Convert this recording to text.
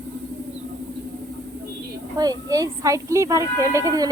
ওই এই side clip আর রেখে দিয়ে।